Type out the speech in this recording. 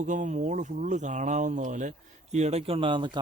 നോക്കുമ്പോൾ മോള് ഫുള്ള് കാണാവുന്ന പോലെ ഈ ഇടയ്ക്കുണ്ടാകുന്ന.